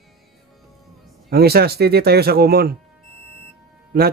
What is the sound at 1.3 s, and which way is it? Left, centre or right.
Speech, right.